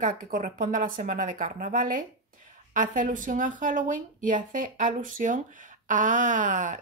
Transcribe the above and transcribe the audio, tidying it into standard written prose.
Que corresponde a la semana de carnavales, hace alusión a Halloween y hace alusión a